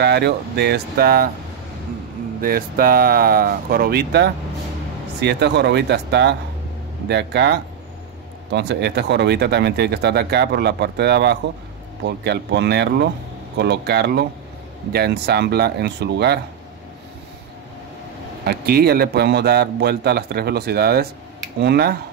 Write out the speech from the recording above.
De esta jorobita. Si esta jorobita está de acá, entonces esta jorobita también tiene que estar de acá, por la parte de abajo, porque al ponerlo, colocarlo, ya ensambla en su lugar. Aquí ya le podemos dar vuelta a las tres velocidades. Una,